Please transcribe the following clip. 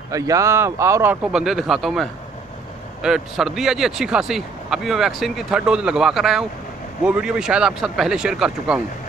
यहाँ और आपको बंदे दिखाता हूँ मैं। सर्दी है जी अच्छी खासी। अभी मैं वैक्सीन की थर्ड डोज लगवा कर आया हूँ, वो वीडियो भी शायद आपके साथ पहले शेयर कर चुका हूँ।